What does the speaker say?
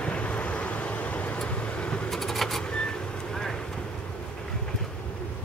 All right.